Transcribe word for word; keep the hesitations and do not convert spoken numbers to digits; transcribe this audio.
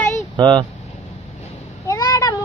ହଁ। ଏଟା।